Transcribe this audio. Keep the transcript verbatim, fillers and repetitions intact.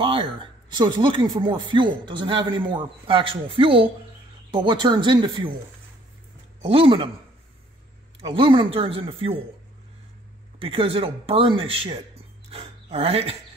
Fire. So it's looking for more fuel. It doesn't have any more actual fuel, but what turns into fuel? Aluminum. Aluminum turns into fuel because it'll burn this shit. All right?